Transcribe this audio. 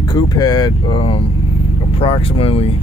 Coop had approximately